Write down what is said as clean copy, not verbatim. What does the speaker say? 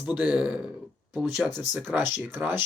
Буде получатися все краще і краще.